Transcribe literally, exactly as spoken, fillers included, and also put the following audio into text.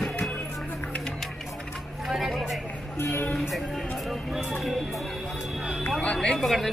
नहीं पकड़ने।